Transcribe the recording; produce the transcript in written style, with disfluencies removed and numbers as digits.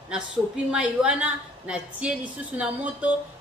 Nasopi mai wana, natie lisusu na moto.